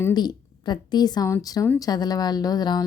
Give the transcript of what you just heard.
అండి. ప్రతి సంవత్సరం చదలవాడలో.